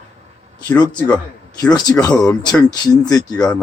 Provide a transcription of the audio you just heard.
기럭지가 엄청 긴 새끼가 하나.